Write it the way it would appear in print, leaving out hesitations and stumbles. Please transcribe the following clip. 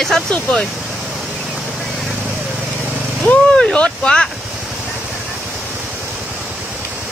Sắp sụp rồi. Ui, hốt quá.